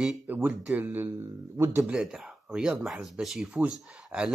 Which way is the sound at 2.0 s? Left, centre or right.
Centre.